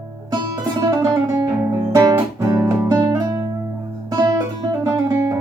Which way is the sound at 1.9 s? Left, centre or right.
Right.